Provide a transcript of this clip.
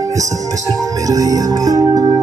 इस सब पे सिर्फ मेरा ही हक है।